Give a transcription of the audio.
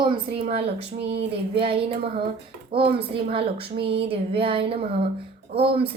ओम श्री महालक्ष्मी देव्याय नमः. ओम श्री महालक्ष्मी देव्याय नमः. ओम.